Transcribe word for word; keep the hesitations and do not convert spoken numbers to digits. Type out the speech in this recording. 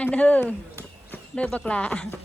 เด้อ เด้อบักหลา